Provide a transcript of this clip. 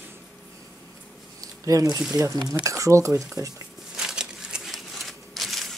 Реально очень приятная. Она как шелковая такая, что ли.